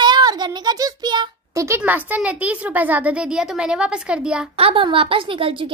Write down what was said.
और गन्ने का जूस पिया। टिकट मास्टर ने 30 रुपए ज्यादा दे दिया तो मैंने वापस कर दिया। अब हम वापस निकल चुके।